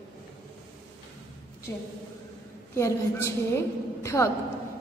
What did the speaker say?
ત્યારબાદ છે ઠગ.